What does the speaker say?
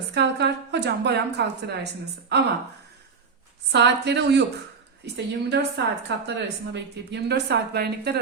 Kalkar, hocam boyam kalktı dersiniz. Ama saatlere uyup işte 24 saat katlar arasında bekleyip 24 saat vernikler